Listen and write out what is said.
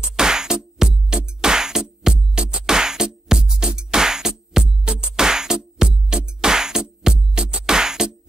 (no speech)